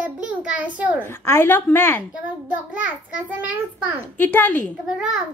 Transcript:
Dublin, Council. Isle of Man. Douglas, Councilman Pound. Italy. Rome.